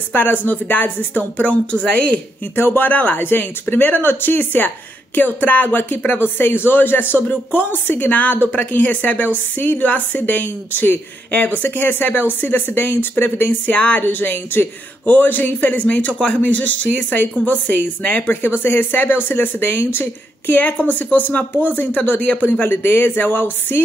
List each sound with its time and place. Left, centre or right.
0.1 s a woman's voice: left
2.5 s a woman's voice: left
14.0 s a woman's voice: left
18.2 s a woman's voice: left
20.8 s a woman's voice: left
22.5 s speech: left